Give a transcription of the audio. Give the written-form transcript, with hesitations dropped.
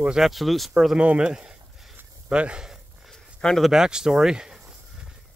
It was absolute spur of the moment, but kind of the backstory.